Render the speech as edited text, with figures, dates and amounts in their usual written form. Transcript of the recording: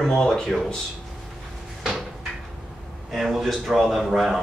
Molecules, and we'll just draw them round.